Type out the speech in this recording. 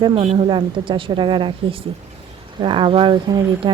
মনে হলো আমি তো 400 টাকা রাখিয়েছি। তো আবার ওইখানে রিটার্ন।